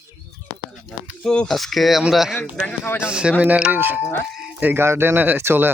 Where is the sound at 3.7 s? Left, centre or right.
Right.